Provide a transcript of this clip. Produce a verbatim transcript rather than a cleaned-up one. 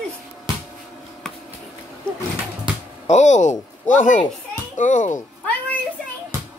Oh, whoa, What were you saying? Oh. What were you saying?